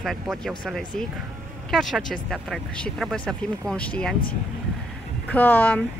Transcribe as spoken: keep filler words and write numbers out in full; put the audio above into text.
Pot eu să le zic, chiar și acestea trec și trebuie să fim conștienți că